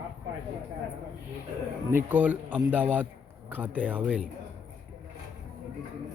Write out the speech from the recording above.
નિકોલ અમદાવાદ ખાતે આવેલ.